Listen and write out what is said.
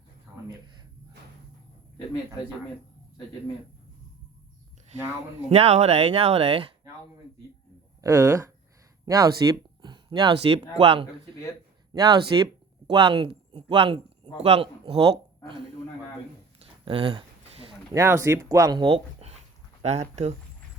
ข้างละเมตร 7 เมตรใส่7 เมตรใส่7 เมตร ยาวมัน ยาวเท่าไหร่ยาวเท่าไหร่ ยาวมันเป็น10 เออ ยาว10ยาว10กว้าง 11 ยาว10กว้าง6 อ่ะไปดูหน้างาน เออ ยาว10กว้าง6ปาดเถอะ